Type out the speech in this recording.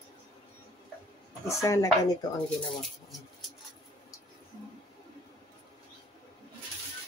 Isa na ganito ang ginawa ko.